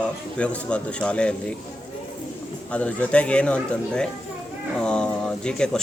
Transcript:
ಉಪಯೋಗಿಸ್ಬಾರ್ದು ಶಾಲೆಯಲ್ಲಿ. ಅದ್ರ ಜೊತೆಗೆ ಏನು ಅಂತಂದರೆ, GK.